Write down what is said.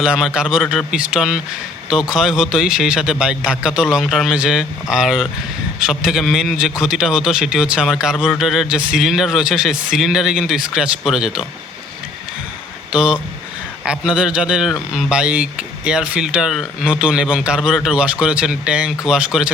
আমার carburettor piston তো ক্ষয় হতোই, সেই সাথে বাইক ধাক্কা তো লং টার্মে যে, আর সবথেকে মেন যে ক্ষতিটা হতো সেটি হচ্ছে আমার কার্বোরেটরের যে সিলিন্ডার রয়েছে সেই সিলিন্ডারে কিন্তু স্ক্র্যাচ পড়ে যেত। তো আপনাদের যাদের bike air filter নতুন এবং কার্বোরেটর ওয়াশ করেছেন, ট্যাঙ্ক ওয়াশ করেছেন।